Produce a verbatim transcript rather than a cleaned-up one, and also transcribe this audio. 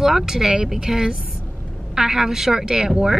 Vlog today because I have a short day at work.